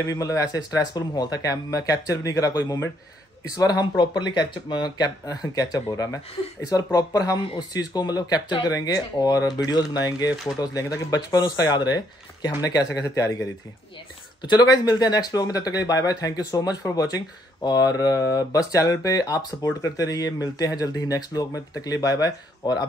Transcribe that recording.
भी मतलब ऐसे स्ट्रेसफुल माहौल था, मैं कैप्चर भी नहीं करा कोई मोमेंट। इस बार हम properly catch up बोल रहा मैं, इस बार प्रॉपर हम उस चीज़ को मतलब कैप्चर करेंगे और वीडियोस बनाएंगे, फोटोज लेंगे, ताकि बचपन उसका याद रहे कि हमने कैसे कैसे तैयारी करी थी। तो चलो गाइज मिलते हैं नेक्स्ट व्लॉग में, तब तक के लिए bye bye, thank you so much for watching. और बस चैनल पे आप सपोर्ट करते रहिए, मिलते हैं जल्दी ही नेक्स्ट व्लॉग में, तब तक के लिए बाय बाय। और अब।